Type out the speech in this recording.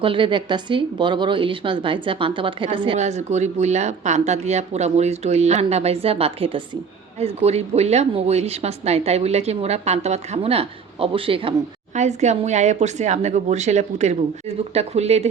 গলরে দেখতাছি বড় বড় ইলিশ মাছ ভাইজা পান্তা ভাত খাইতাছি। আজ গরিব বইলা পান্তা দিয়া পোড়া মরিচ ডইলা আন্ডা ভাইজা ভাত খাইতাছি। আজ গরিব বইলা মগো ইলিশ মাছ নাই, তাই বইলা কি মোরা পান্তা ভাত খামু না? অবশ্যই খামু। আজকে মুই আয়া পড়ছি আপনাকে বরিশালে পুতের বউ। ফেসবুকটা খুললেই।